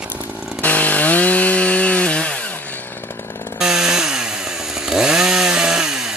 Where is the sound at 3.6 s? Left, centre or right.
Centre.